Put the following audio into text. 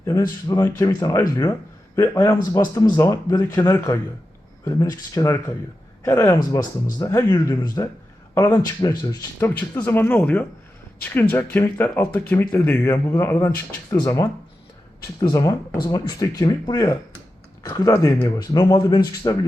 Menisküs buradan kemikten ayrılıyor ve ayağımızı bastığımız zaman böyle kenara kayıyor. Böyle menisküs kenara kayıyor. Her ayağımızı bastığımızda, her yürüdüğümüzde aradan çıkmaya çalışıyor. Tabii çıktığı zaman ne oluyor? Çıkınca kemikler alttaki kemikleri değiyor. Yani buradan aradan çıktığı zaman o zaman üstteki kemik buraya kıkırdağa değmeye başlıyor. Normalde menisküsler biliyorsunuz.